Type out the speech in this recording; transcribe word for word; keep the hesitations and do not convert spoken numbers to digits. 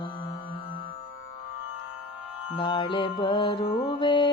ನಾಳೆ ಬರುವೆ.